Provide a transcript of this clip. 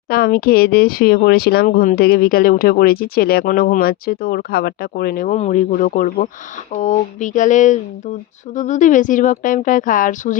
তা আমি খেয়ে দিয়ে শুয়ে পড়েছিলাম, ঘুম থেকে বিকালে উঠে পড়েছি। ছেলে এখনও ঘুমাচ্ছে, তো ওর খাবারটা করে নেবো, মুড়ি গুঁড়ো করবো। ও বিকালে দুধ, শুধু দুধই বেশিরভাগ টাইমটায় খায়, আর সুজি।